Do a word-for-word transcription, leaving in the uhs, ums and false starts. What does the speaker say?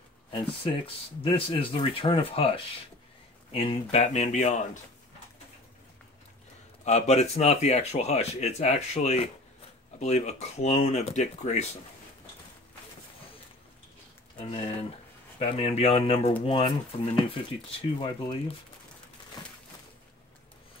And six. This is the Return of Hush in Batman Beyond. Uh, but it's not the actual Hush. It's actually, I believe, a clone of Dick Grayson. And then Batman Beyond number one from the New fifty-two, I believe.